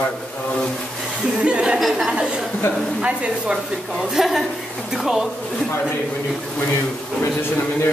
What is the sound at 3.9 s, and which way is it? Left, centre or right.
A woman's voice, centre.